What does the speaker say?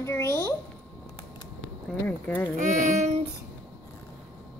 Very good reading. And.